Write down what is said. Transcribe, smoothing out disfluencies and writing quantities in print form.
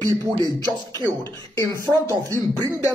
People they just killed in front of him, bring them.